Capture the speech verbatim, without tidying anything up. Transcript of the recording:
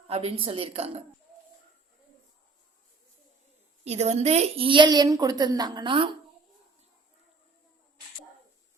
அப்படின்னு சொல்லியிருக்காங்க. இது வந்து இயல் எண் கொடுத்துருந்தாங்கன்னா.